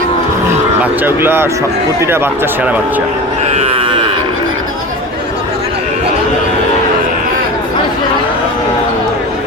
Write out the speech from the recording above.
বাচ্চাগুলা সব প্রতিটা বাচ্চা সেরা বাচ্চা।